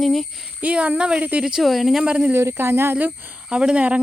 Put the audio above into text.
ഇനി ഈ വന്ന വഴി തിരിച്ചു പോയാണ്. ഞാൻ പറഞ്ഞില്ലേ ഒരു കനാലും അവിടെ നിന്ന്.